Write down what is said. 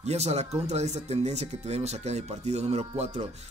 Y eso a la contra de esta tendencia que tenemos acá en el partido número 4.